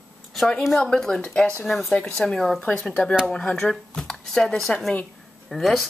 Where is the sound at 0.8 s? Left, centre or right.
Centre.